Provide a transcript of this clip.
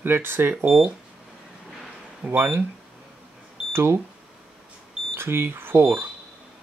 Let's say O 1 2 3 4.